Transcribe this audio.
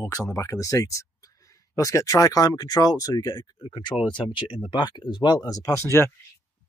Mugs on the back of the seats. You also get tri-climate control, so you get a control of the temperature in the back as well as a passenger.